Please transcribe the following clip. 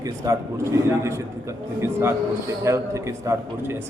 থেকে স্টার্ট করছে, ইরিগেশন থেকে স্টার্ট করছে, হেলথ থেকে স্টার্ট করছে।